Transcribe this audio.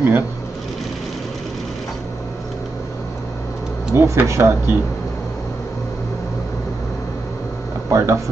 Vou fechar aqui a parte da